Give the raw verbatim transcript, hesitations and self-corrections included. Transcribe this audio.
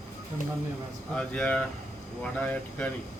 सन्माननीय व्यासपीठ. आज या वाडा या ठिकाणी.